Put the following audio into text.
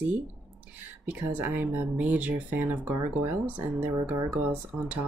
Because I'm a major fan of gargoyles, and there were gargoyles on top.